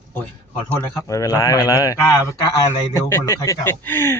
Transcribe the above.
โอ้ยขอโทษนะครับ ไม่เป็นไรไม่เป็นไร กล้าไม่กล้าอะไรเร็วกว่ารถคันเก่า